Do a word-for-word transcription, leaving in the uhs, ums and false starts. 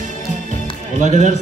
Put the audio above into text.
Благодарствую.